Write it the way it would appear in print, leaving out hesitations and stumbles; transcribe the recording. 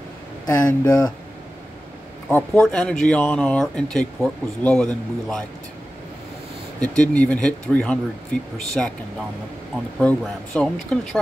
And our port energy on our intake port was lower than we liked. It didn't even hit 300 feet per second on the program. So I'm just going to try.